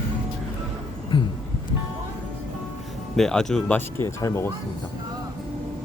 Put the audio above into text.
네, 아주 맛있게 잘 먹었습니다.